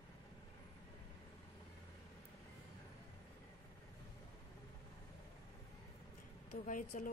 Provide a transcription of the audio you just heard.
तो गाइस चलो।